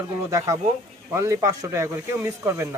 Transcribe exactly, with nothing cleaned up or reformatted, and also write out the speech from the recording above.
গুলো দেখাবো অনলি পাঁচশো টাকা করে, কেউ মিস করবেন না।